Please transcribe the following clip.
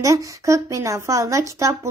40 binden fazla kitap.